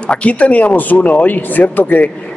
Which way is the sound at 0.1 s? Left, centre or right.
Left.